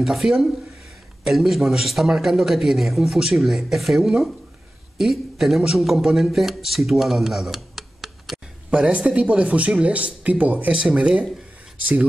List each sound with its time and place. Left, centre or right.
0.0 s a man's voice: centre
8.6 s speech: centre
10.9 s speech: centre